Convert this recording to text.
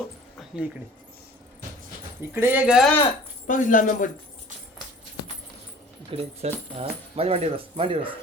ये इकडे, इकडे ये ग. बघ लांब लांब बघ. इकडे चल. हा, माझ्या मांडीवर बस, मांडीवर बस.